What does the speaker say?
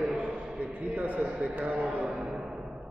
Que quitas el pecado del mundo.